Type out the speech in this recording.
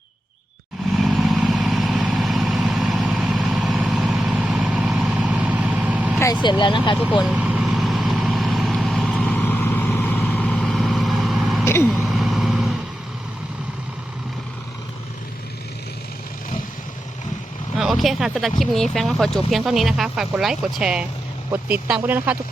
ใกล้เสร็จแล้วนะคะทุกคน โอเคค่ะสำหรับคลิปนี้แฟรงก์ก็ขอจบเพียงเท่านี้นะคะ ฝากกดไลค์ กดแชร์ กดติดตามกันด้วยนะคะทุกคน